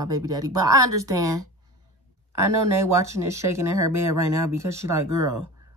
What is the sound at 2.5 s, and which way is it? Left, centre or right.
Speech, right.